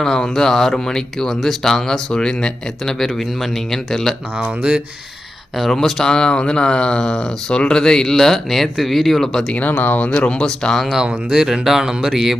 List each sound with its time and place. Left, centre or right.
0.0 s speech: centre
3.0 s speech: centre
4.4 s speech: right
5.7 s speech: centre
6.1 s a sound: left
7.0 s speech: centre
9.6 s speech: left
10.1 s a sound: left
10.4 s speech: centre
11.3 s speech: centre